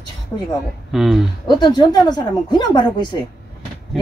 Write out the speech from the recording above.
자꾸 가고. 어떤 점잖은 사람은 그냥 바르고 있어요.